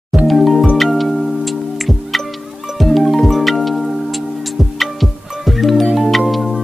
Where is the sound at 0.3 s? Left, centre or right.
Centre.